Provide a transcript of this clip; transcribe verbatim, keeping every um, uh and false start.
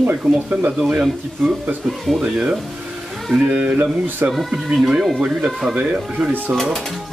Elle commence même à dorer un petit peu, presque trop d'ailleurs. Les, la mousse a beaucoup diminué, on voit l'huile à travers, je les sors.